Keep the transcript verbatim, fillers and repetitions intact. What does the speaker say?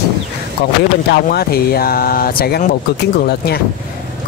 Còn phía bên trong á, thì sẽ gắn bộ cửa kính cường lực nha.